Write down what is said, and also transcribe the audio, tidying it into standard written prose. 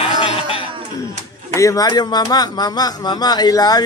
Sí, Mario, mamá, mamá, mamá. Y la